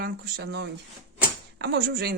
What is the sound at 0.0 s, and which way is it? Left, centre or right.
Speech, right.